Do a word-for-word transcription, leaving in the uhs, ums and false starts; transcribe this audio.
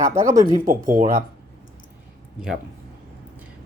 ครับแล้วก็เป็นพิมพ์ปกโพครับ นี่ครับ